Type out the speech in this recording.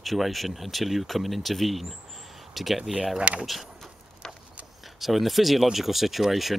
Situation until you come and intervene to get the air out. So in the physiological situation,